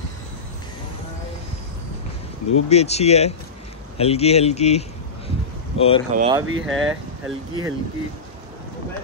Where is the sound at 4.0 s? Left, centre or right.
Centre.